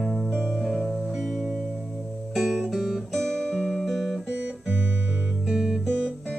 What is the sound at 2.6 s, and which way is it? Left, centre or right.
Guitar, centre.